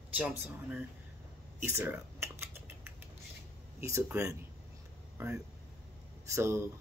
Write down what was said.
Jumps on her, eats her up. Eats up Granny, right? So